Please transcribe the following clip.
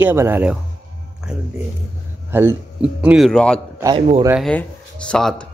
क्या बना रहे हो? हल्दी। इतनी रात टाइम हो रहा है 7।